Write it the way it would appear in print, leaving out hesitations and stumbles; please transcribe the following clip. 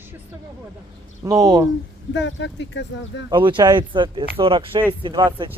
Шестого года. Ну, Да, так ти казав, да. получается 46 и 20.